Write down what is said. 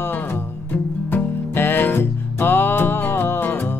At all.